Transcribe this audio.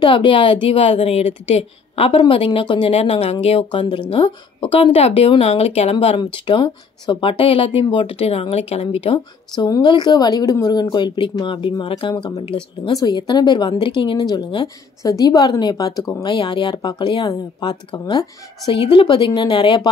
அப்படியே தீபாராதனை எடுத்துகிட்டு அப்புறம் பார்த்திங்கன்னா கொஞ்ச நேரம் நாங்கள் அங்கேயே உட்காந்துருந்தோம். உட்காந்துட்டு அப்படியே நாங்களும் கிளம்ப ஆரம்பிச்சிட்டோம். ஸோ பட்டை எல்லாத்தையும் போட்டுட்டு நாங்களும் கிளம்பிட்டோம். ஸோ உங்களுக்கு வழிவிடு முருகன் கோயில் பிடிக்குமா அப்படின்னு மறக்காமல் கமெண்ட்டில் சொல்லுங்கள். ஸோ எத்தனை பேர் வந்திருக்கீங்கன்னு சொல்லுங்கள். ஸோ தீபாராதனையை பார்த்துக்கோங்க, யார் யார் பார்க்கலையோ அதை பார்த்துக்கோங்க. ஸோ இதில் பார்த்திங்கன்னா நிறைய.